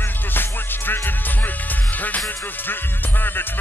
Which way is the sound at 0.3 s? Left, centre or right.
Left.